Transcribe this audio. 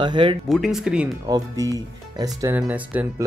Ahead booting screen of the S10 and S10 Plus.